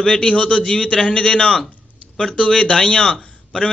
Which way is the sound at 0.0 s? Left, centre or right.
Left.